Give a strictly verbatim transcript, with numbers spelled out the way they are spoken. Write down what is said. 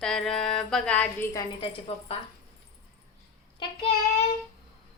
तर अं, बघा अद्विक आणि त्याचे पप्पा. काय?